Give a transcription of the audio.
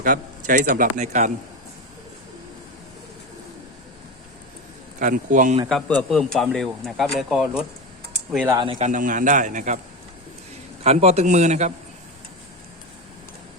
ครับใช้สำหรับในการ ควงนะครับ เพื่อเพิ่มความเร็วนะครับ และก็ลด เวลาในการทำงานได้นะครับ ขันพอตึงมือนะครับ